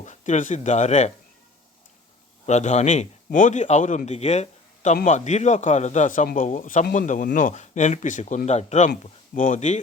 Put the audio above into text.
ತಿಳಿಸಿದ್ದಾರೆ. ಪ್ರಧಾನಿ ಮೋದಿ ಅವರೊಂದಿಗೆ ತಮ್ಮ ದೀರ್ಘಕಾಲದ ಸಂಬಂಧವನ್ನು ನೆನಪಿಸಿಕೊಂಡ ಟ್ರಂಪ್, ಮೋದಿ.